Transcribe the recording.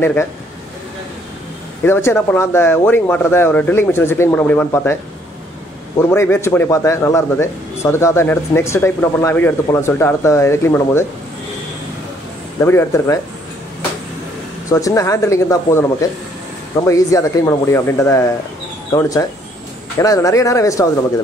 பண்ணியிருக்கேன். இதை வச்சு என்ன பண்ணலாம், அந்த ஓரிங் மாட்டுறதை ஒரு ட்ரில்லிங் மிஷின் வச்சு க்ளீன் பண்ண முடியுமான்னு பார்த்தேன். ஒரு முறை முயற்சி பண்ணி பார்த்தேன், நல்லா இருந்தது. ஸோ அதுக்காக தான் நெக்ஸ்ட் டைப் என்ன பண்ணலாம், வீடியோ எடுத்து போகலான்னு சொல்லிட்டு அடுத்த இதை க்ளீன் பண்ணும்போது இந்த வீடியோ எடுத்துருக்கிறேன். ஸோ சின்ன ஹேண்டிலிங் இருந்தால் போதும், நமக்கு ரொம்ப ஈஸியாக அதை க்ளீன் பண்ண முடியும் அப்படின்றத கவனித்தேன். ஏன்னா இதில் நிறைய நேரம் வேஸ்ட் ஆகுது நமக்கு.